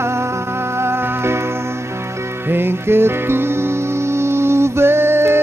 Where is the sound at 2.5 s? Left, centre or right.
Right.